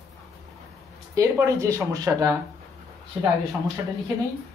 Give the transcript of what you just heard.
এরপরে যে সমস্যাটা, সেটা আগে সমস্যাটা লিখে নেই।